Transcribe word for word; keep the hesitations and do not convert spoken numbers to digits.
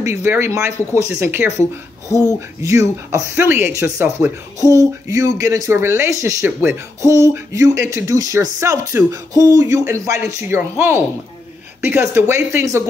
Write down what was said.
Be very mindful, cautious, and careful who you affiliate yourself with, who you get into a relationship with, who you introduce yourself to, who you invite into your home. Because the way things are